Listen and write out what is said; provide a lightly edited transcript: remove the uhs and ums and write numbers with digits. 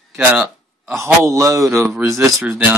Got a whole load of resistors down.